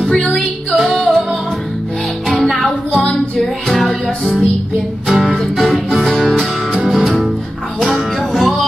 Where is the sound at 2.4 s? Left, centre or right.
Centre.